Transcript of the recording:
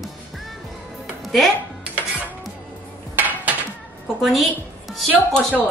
で、ここに塩コショウ。